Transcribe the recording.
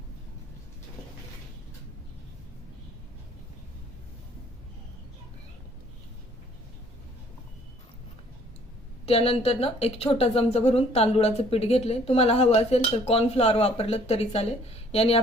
त्यानंतर ना एक छोटा चमचा भरून तांदूळाचं पीठ घेतले. तुम्हाला हवं असेल तर कॉर्नफ्लॉवर वापरलं तरी चालेल. याने.